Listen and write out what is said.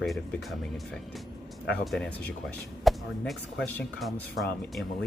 Afraid of becoming infected. I hope that answers your question. Our next question comes from Emily.